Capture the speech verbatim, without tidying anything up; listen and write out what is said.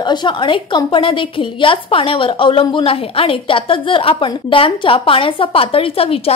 अशा अनेक कंपन्या देखील याच पाण्यावर अवलंबून आहे. आणि त्यातच जर आपण डॅमच्या पाण्याचा पातळीचा विचार.